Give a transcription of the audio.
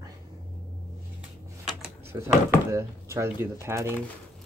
So time for the try to do the padding.